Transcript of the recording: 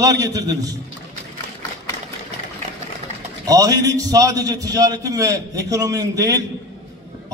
Getirdiniz. Ahilik sadece ticaretin ve ekonominin değil,